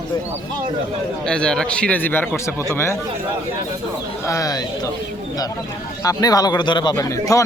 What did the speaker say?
এই যে একটা সিরাজি বের করছে প্রথমে। এই তো, আপনি ভালো করে ধরে পাবেন নি।